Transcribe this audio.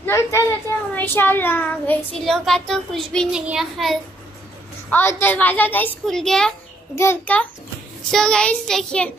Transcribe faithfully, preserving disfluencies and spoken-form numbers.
लड़ते रहते हैं हमेशा। गाइस इन लोगों का तो कुछ भी नहीं है खैर। और दरवाज़ा गाइस खुल गया घर का। सो गाइस देखिए।